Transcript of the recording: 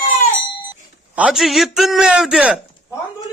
Hacı yıktın mı evde?